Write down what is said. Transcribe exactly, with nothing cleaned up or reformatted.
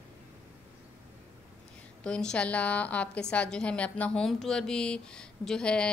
तो इंशाल्लाह आपके साथ जो है मैं अपना होम टूर भी जो है।